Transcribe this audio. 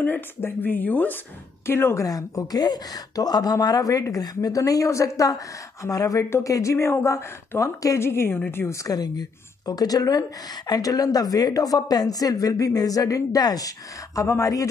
Units, then we use kilogram. Okay, तो अब हमारा वेट ग्राम में तो नहीं हो सकता, हमारा वेट तो केजी में होगा, तो हम केजी की यूनिट यूज करेंगे। Okay children, and children, the weight of a pencil will be measured in dash. अब हमारी ये